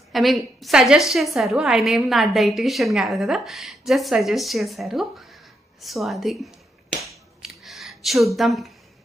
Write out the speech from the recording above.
I mean suggest చేశారు, ఆయన ఏం నా డైటీషియన్ కాదు కదా, జస్ట్ సజెస్ట్ చేశారు. సో అది చూద్దాం.